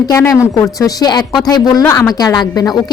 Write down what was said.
কেন এমন করছো? সে এক কথাই বলল আমাকে আর রাখবে না। ওকে।